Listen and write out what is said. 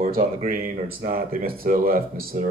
Or it's on the green, or it's not. They missed to the left, missed to the